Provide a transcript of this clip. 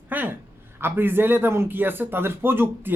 হ্যাঁ, আপনি ইসরায়েলে তেমন কি আছে? তাদের প্রযুক্তি।